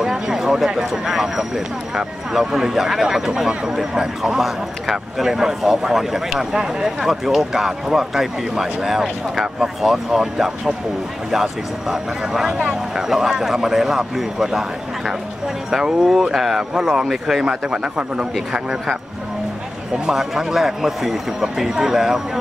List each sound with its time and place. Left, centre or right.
0.0 s speech: centre
11.9 s speech: centre
17.5 s speech: centre
20.1 s speech: centre